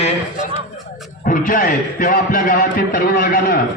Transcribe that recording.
खुर्च्या आहेत तेव्हा आपल्या गावातील तरुण वर्गानं.